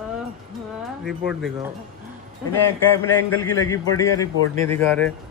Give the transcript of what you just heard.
Report दिखाओ। इन्हें कैमरे एंगल की लगी पड़ी है, रिपोर्ट नहीं दिखा रहे।